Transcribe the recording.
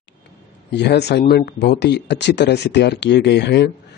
यह असाइनमेंट बहुत ही अच्छी तरह से तैयार किए गए हैं।